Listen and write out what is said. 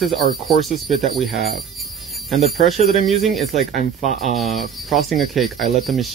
This is our coarsest bit that we have. And the pressure that I'm using is like I'm frosting a cake. I let the machine.